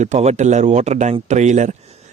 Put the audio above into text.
Power tiller, water tank, trailer.